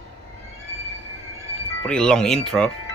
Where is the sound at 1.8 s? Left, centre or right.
Centre.